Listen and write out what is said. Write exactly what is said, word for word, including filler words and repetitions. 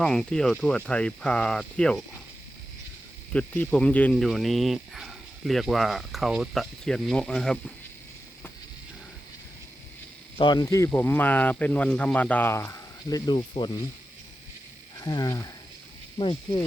ท่องเที่ยวทั่วไทยพาเที่ยว จุดที่ผมยืนอยู่นี้ เรียกว่าเขาตะเคียนโงะนะครับ ตอนที่ผมมาเป็นวันธรรมดาฤดูฝน ไม่ใช่